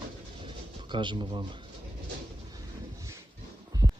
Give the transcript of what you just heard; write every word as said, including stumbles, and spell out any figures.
Покажемо вам.